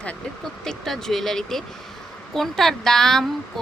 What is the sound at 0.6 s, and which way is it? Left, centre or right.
A woman's voice, centre.